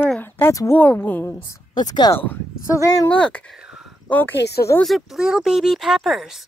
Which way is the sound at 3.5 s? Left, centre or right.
Centre.